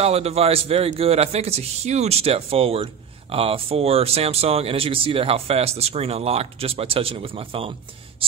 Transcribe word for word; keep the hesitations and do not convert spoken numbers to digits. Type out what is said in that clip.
Solid device, very good. I think it's a huge step forward uh, for Samsung, and as you can see there how fast the screen unlocked just by touching it with my thumb.